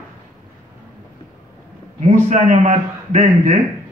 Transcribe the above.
Musa Nyamadenge.